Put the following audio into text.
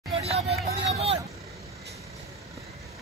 बढ़िया, बहुत बढ़िया।